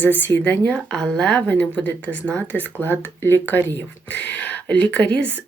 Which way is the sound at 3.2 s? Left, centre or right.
Left.